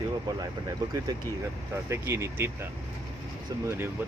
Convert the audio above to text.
ถือว่าบ่หลายปานใดบ่คือแต่กี้ครับแต่กี้นี่ติดอะ ซุมื้อนี้บ่